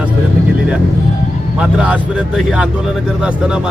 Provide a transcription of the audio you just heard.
आजपर्यंत केलेली आहे. मात्र आजपर्यंत ही आंदोलनं करत असताना.